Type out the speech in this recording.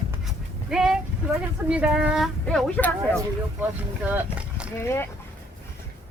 네, 수고하셨습니다. 네, 오시라세요. 아이고, 고맙습니다. 네.